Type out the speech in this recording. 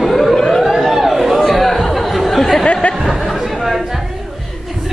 Yeah.